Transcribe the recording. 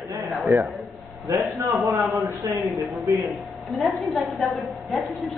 Now. Yeah. That's not what I'm understanding that we're being. I mean, that seems like that's essentially.